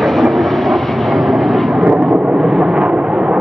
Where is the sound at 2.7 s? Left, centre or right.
Right.